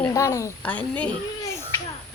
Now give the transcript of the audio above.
എന്താണ്? അന്നെ.